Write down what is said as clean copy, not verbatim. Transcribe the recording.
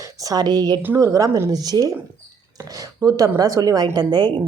Sorry 800 gram இருந்துச்சு. 150 ரூபா சொல்லி வாங்கிட்டு வந்தேன்.